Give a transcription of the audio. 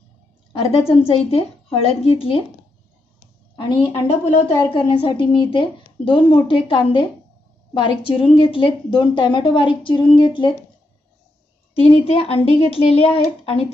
अर्धा चमचा इथे हळद घेतली आहे. आणि अंडा पुलाव तयार करण्यासाठी मी इथे 2 मोठे कांदे बारीक चिरून घेतलेत, 2 टोमॅटो बारीक चिरून घेतलेत, 3 इथे अंडी घेतलेली आहेत आणि